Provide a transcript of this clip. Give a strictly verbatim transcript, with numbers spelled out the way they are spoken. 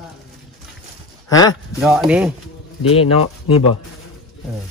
ฮะ เดาะนี่ ดีเนาะนี่บ่ เออ